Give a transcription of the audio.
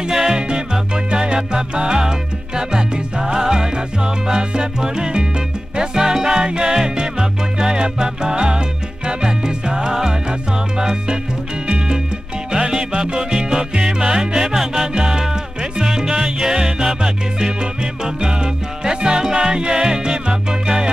Ye ni mafuta ya pamba, nabakisa nasomba sepoli. Pesanga ye ni mafuta ya pamba, nabakisa nasomba sepoli. Mibali bakomi kokima nde banganda, pesanga ye nabakisa ebomi mboka. Pesanga ye ni mafuta ya.